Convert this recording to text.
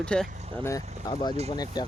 છે અને આ બાજુ પણ એક.